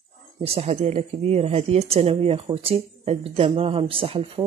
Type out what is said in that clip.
المساحة ديالها كبيرة. هذه هي الثانوية اخوتي، هاد قدام راها المساحة الفوق.